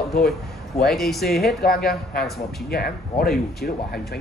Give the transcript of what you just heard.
Thôi của ETC hết các bác nhá, hàng sản phẩm chính hãng, có đầy đủ chế độ bảo hành cho anh.